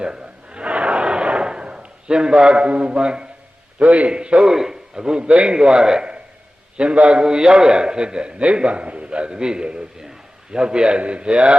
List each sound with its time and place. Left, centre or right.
0.0 s a sound: right
3.8 s a man's voice: right
4.1 s a man's voice: right
4.5 s a man's voice: centre
6.7 s a man's voice: right
7.2 s a man's voice: right
9.0 s a man's voice: right
10.0 s a sound: centre
10.6 s a man's voice: right